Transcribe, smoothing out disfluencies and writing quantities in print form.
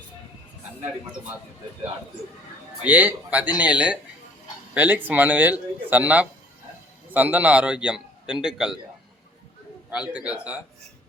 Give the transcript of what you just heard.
கண்ணாடி மட்டும் மாத்தி அடுத்து. A17 Felix Manuel son of Santhana Arokiam, Dindigul. வாழ்த்துக்கள் சார்.